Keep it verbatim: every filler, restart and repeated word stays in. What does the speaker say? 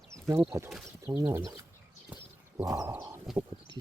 양파도 장난 아니야. 와, 양파도.